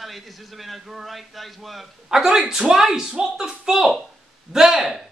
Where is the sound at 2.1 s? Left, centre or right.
Right.